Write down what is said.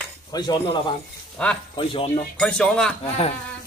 看相了，老板。啊，看相了，看相啊。